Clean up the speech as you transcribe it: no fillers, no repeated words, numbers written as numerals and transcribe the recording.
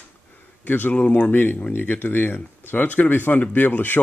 Gives it a little more meaning when you get to the end. So it's going to be fun to be able to show.